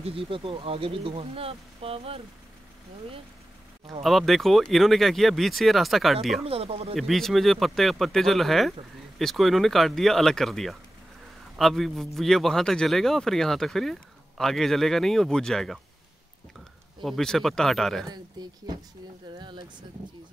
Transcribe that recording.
की जीप है तो आगे भी धुआं। इतना पावर है भैया। अब आप देखो इन्होंने क्या किया, बीच से ये रास्ता काट दिया। ये बीच में जो पत्ते पत्ते जो है इसको इन्होंने काट दिया, अलग कर दिया। अब ये वहाँ तक जलेगा, फिर यहाँ तक, फिर ये आगे जलेगा नहीं, वो बुझ जाएगा। वो बीच से पत्ता हटा रहे हैं। देखिए एक्सपीरियंस कर रहे हैं, अलग सा चीज़।